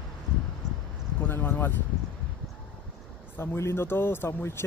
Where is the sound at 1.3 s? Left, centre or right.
Left.